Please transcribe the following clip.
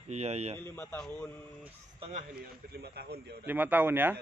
Iya. Ini 5 tahun setengah ini, hampir 5 tahun dia udah. 5 tahun ya?